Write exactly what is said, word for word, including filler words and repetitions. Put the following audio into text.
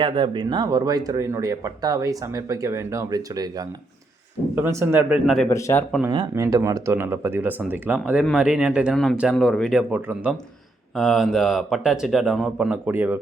அப்படின்னா வருவாய்த்துறையினுடைய பட்டாவை சமர்ப்பிக்க வேண்டும் அப்படின்னு சொல்லியிருக்காங்க. ஸோ ஃப்ரெண்ட்ஸ், இந்த அப்டேட் நிறைய பேர் ஷேர் பண்ணுங்கள். மீண்டும் அடுத்த ஒரு நல்ல பதிவில் சந்திக்கலாம். அதே மாதிரி நேற்றைய தினம் நம்ம சேனலில் ஒரு வீடியோ போட்டிருந்தோம். அந்த பட்டா சிட்டா டவுன்லோட் பண்ணக்கூடிய.